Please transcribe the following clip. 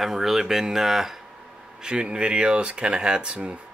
Haven't really been shooting videos, kind of had some